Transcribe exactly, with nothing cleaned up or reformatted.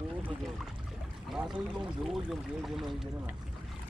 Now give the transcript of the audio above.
মাছ ওই জমছে, ওই জমছে, এই জন্য এই জন্য মাছ।